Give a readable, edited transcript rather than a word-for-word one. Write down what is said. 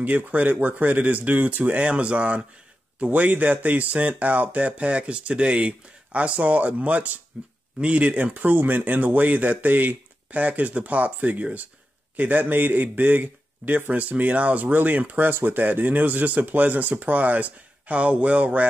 Give credit where credit is due to Amazon. The way that they sent out that package today, I saw a much needed improvement in the way that they packaged the Pop figures. Okay, that made a big difference to me, and I was really impressed with that. And it was just a pleasant surprise how well wrapped.